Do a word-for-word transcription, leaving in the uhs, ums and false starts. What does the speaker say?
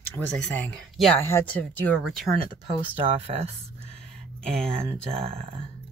What was I saying? Yeah, I had to do a return at the post office, and uh,